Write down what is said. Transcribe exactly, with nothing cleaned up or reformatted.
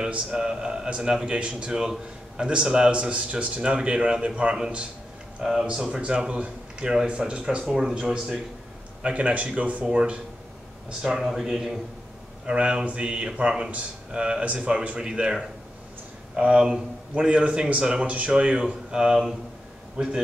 As, uh, as a navigation tool, and this allows us just to navigate around the apartment. Um, so for example, here if I just press forward on the joystick, I can actually go forward and start navigating around the apartment uh, as if I was really there. Um, one of the other things that I want to show you um, with this.